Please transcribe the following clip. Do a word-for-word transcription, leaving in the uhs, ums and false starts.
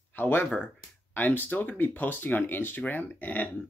However, I'm still gonna be posting on Instagram and